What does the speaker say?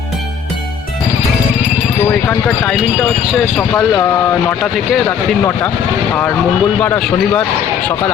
তো এখানকার টাইমিংটা হচ্ছে সকাল 9টা থেকে রাত্রির 9টা, আর মঙ্গলবার আর শনিবার সকাল।